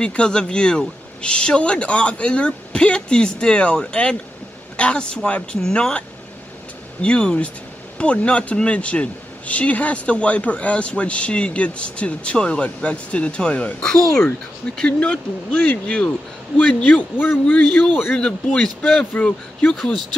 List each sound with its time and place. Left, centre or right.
0.0 s a man's voice: centre